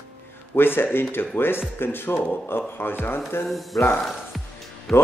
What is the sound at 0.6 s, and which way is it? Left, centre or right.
Speech, left.